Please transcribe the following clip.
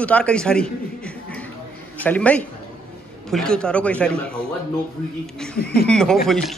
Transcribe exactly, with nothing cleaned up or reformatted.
उतार कई सारी। सलीम भाई फुल्की उतारो कई सारी। नो फुल्की। नो फुल्की।